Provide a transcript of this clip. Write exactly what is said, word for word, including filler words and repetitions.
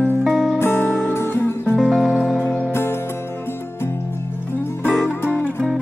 (no speech)